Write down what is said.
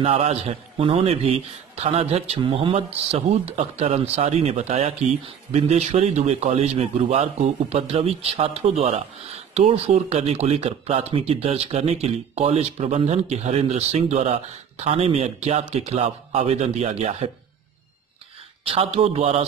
नाराज है। उन्होंने भी थानाध्यक्ष मोहम्मद सऊद अख्तर अंसारी ने बताया कि बिंदेश्वरी दुबे कॉलेज में गुरुवार को उपद्रवी छात्रों द्वारा तोड़फोड़ करने को लेकर प्राथमिकी दर्ज करने के लिए कॉलेज प्रबंधन के हरेंद्र सिंह द्वारा थाने में अज्ञात के खिलाफ आवेदन दिया गया है। छात्रों द्वारा।